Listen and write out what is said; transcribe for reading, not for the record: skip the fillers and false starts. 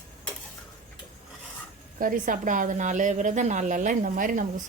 கறி சாப்பிடாத நாள், விரத நாள்லெல்லாம் இந்த மாதிரி நமக்கு.